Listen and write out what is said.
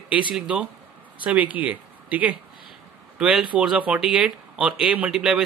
AC लिख दो, सब एक ही है, ठीक है। 12 4 48 और A multiply by.